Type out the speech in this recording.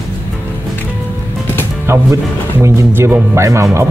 Ốc vít nguyên zin chưa bung, bảy màu mà ốc.